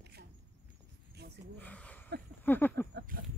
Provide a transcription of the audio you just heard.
Oh, siguro.